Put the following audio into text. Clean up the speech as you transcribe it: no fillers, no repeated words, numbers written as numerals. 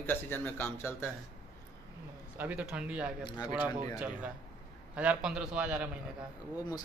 का सीजन में काम चलता है। अभी तो ठंडी आ गया, तो थोड़ा बहुत चल रहा है। 1000-1500 आ जा रहा है महीने का। वो।